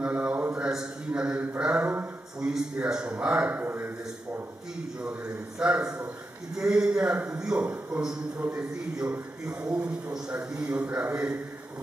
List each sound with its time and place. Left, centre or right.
0.0 s a sound: centre
1.6 s speech: centre
5.0 s speech: centre
7.6 s a man's voice: centre